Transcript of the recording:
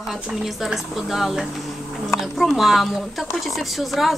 Багато мені зараз подали про маму. Так хочеться все зразу.